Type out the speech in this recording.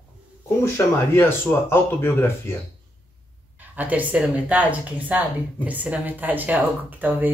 Como chamaria a sua autobiografia? A terceira metade, quem sabe? Terceira metade é algo que talvez.